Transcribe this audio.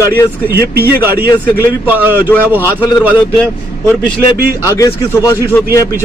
गाड़ी है, ये पीए गाड़ी है, इसके अगले भी जो है वो हाथ वाले दरवाजे होते हैं और पिछले भी आगे इसकी सोफा सीट्स होती हैं, पीछे।